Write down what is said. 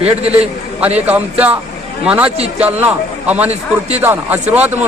भेट दिली आणि एक आमच्या मनाची चालना, आम्हाला स्फूर्तिदान, आशीर्वाद म्हणून.